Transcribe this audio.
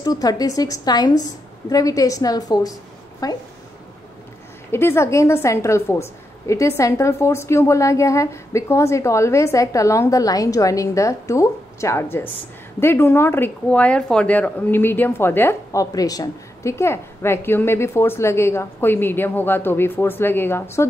To 36 times gravitational force. Fine. It is again the central force. It is central force क्यों बोला गया है? Because it always act along the line joining the two charges. They do not require for their medium for their operation. ठीक है, vacuum में भी force लगेगा, कोई medium होगा तो भी फोर्स लगेगा। सो।